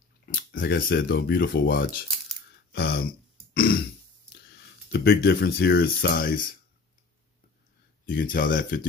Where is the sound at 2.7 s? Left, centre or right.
Left.